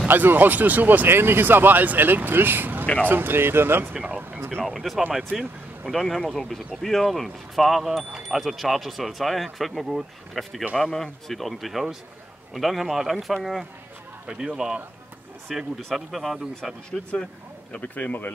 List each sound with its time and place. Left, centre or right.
0.1 s speech: right
1.0 s speech: right
3.9 s speech: right
4.6 s speech: centre
5.3 s speech: centre
5.9 s speech: centre
14.2 s speech: centre
15.5 s speech: centre
16.9 s speech: centre
17.7 s speech: left